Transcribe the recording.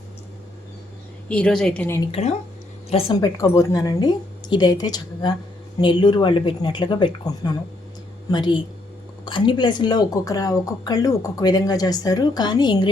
ఈరోజు అయితే నేను ఇక్కడ రసం పెట్టుకోబోతున్నానండి. ఇదైతే చక్కగా నెల్లూరు వాళ్ళు పెట్టినట్లుగా పెట్టుకుంటున్నాను. మరి అన్ని ప్లేసుల్లో ఒక్కొక్కళ్ళు ఒక్కొక్క విధంగా చేస్తారు, కానీ.